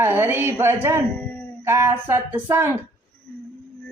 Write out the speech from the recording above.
હરિભજન કા સત્સંગ.